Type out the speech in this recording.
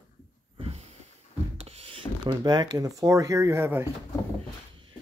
Going back in the floor here, you have a